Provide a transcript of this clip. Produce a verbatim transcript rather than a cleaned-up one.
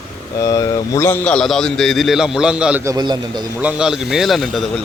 அஹ், முழங்கால், அதாவது இந்த இதிலெல்லாம் முழங்காலுக்கு வெள்ளம் நின்றது, முழங்காலுக்கு மேலே நின்றது வெள்ளம்.